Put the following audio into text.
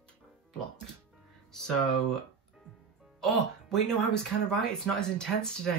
Blocked. So, oh, wait, no, I was kind of right. It's not as intense today.